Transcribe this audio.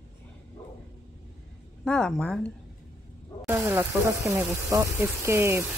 Nada mal. Otra de las cosas que me gustó es que